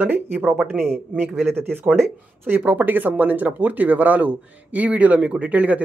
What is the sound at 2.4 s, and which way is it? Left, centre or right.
Speech, right.